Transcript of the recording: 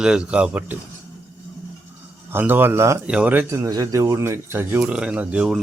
లేదు కాబట్టి. అందువల్ల ఎవరైతే నిజ దేవుడిని, సజీవుడు అయిన దేవుడిని.